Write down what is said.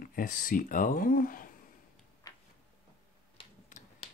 SCL.